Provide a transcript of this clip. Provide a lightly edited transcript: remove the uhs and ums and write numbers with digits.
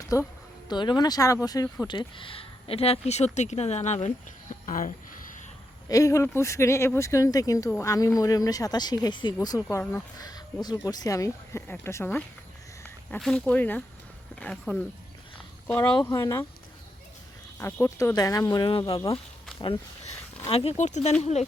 তো তো এটা মানে সারা বছরই ফোটে, এটা কি সত্যি কিনা জানাবেন। আর এই হলো পুষ্করিণী। এই পুষ্করিণীতে কিন্তু আমি মরিয়মরে সাঁতার শিখাইছি, গোসল করানো, গোসল করছি আমি একটা সময়। এখন করি না, এখন করাও হয় না আর করতেও দেয় না মরিয়মের বাবা, কারণ আগে করতে দেন হলে।